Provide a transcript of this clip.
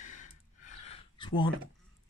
It's one.